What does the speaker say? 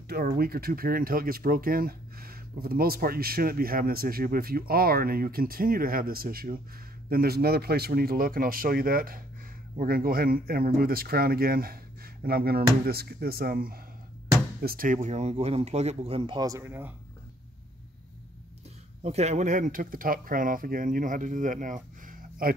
or week or two period until it gets broke in. But for the most part, you shouldn't be having this issue. But if you are, and you continue to have this issue, then there's another place we need to look, and I'll show you that. We're going to go ahead and remove this crown again, and I'm going to remove this table here. I'm going to go ahead and unplug it. We'll go ahead and pause it right now. Okay, I went ahead and took the top crown off again. You know how to do that now. I